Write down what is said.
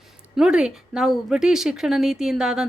ನೋಡಿರಿ, ನಾವು ಬ್ರಿಟಿಷ್ ಶಿಕ್ಷಣ ನೀತಿಯಿಂದ ಆದಂಥ.